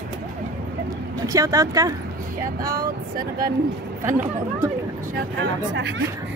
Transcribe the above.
Shout out ka. Shout out sa nagan panood. Shout out sa